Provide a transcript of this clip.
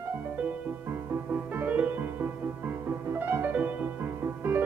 (no speech)